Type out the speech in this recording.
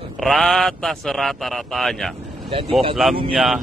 Rata serata-ratanya. Bohlamnya.